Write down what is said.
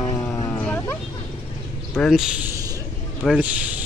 French.